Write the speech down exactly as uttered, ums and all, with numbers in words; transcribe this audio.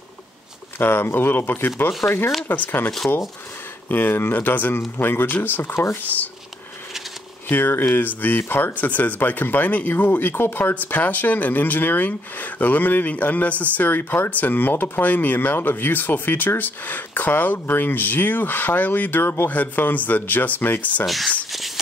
Um, a little book, book right here. That's kind of cool. In a dozen languages, of course. Here is the parts. It says, by combining equal, equal parts passion and engineering, eliminating unnecessary parts, and multiplying the amount of useful features, Cloud brings you highly durable headphones that just make sense.